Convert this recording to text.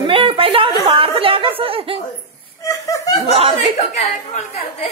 میں پہلاں اوہدے وار تے لیا کر۔ وار۔ دیکھو کیا کال کردے۔